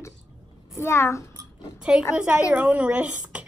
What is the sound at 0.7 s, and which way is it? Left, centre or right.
Speech, left.